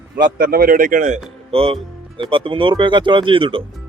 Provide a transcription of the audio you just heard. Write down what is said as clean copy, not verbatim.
നമ്മൾ അത്തറിന്റെ പരിപാടിയൊക്കെയാണ്. ഇപ്പൊ 100-300 രൂപ കച്ചവടം ചെയ്തു കേട്ടോ.